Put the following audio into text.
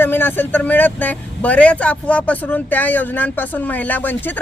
जमीन असेल तर मिळत नाही. बरेच अफवा पसरून त्या योजनांपासून महिला वंचित.